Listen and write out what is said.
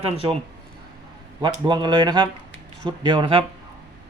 ท่านผู้ชม วัดดวงกันเลยนะครับ ชุดเดียวนะครับ